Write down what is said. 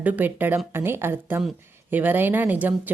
అడ్డుపెట్టడం అని అర్థం. ఎవరైనా నిజం.